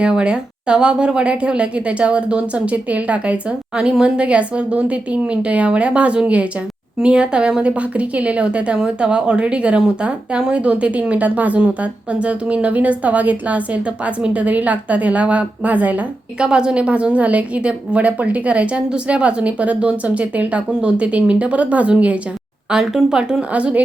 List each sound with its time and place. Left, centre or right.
0.0 s a woman's voice: centre